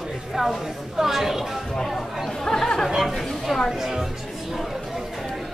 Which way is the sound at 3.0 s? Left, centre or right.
Centre.